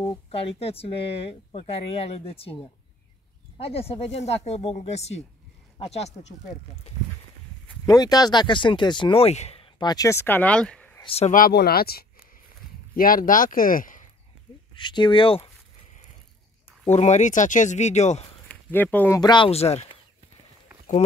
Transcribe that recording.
Calitățile pe care ea le deține. Haideți să vedem dacă vom găsi această ciupercă. Nu uitați, dacă sunteți noi pe acest canal, să vă abonați, iar dacă, știu eu, urmăriți acest video de pe un browser, cum